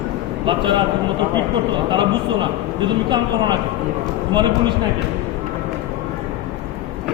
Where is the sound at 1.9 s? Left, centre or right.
Centre.